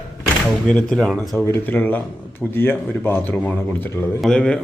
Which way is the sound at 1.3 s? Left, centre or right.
Left.